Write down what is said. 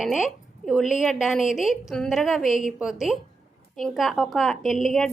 ఈ ఉల్లిగడ్డ అనేది తొందరగా వేగిపోద్ది. ఇంకా ఒక ఎల్లిగడ్డ.